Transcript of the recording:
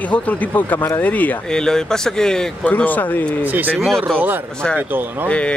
Es otro tipo de camaradería. Lo que pasa que cuando Cruzas de Sí, se vino a rodar, más que todo, ¿no?